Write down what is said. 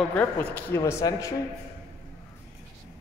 Grip with keyless entry.